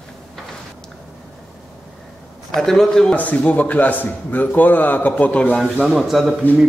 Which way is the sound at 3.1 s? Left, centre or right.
Left.